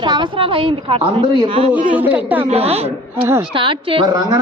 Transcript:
సంవత్సరాలు అయింది. అందరూ ఎప్పుడు వస్తుంటే ఎప్పుడు ఇక్కడే ఉంటాడు. స్టార్ట్. మరి.